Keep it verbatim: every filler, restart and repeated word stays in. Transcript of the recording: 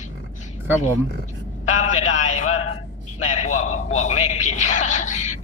ครับผม ครับเสียดายว่าแหมบวกบวกเลขผิด